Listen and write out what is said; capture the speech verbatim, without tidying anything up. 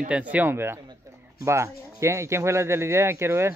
Intención, ¿verdad? Va. ¿Quién, quién fue la de la idea? Quiero ver.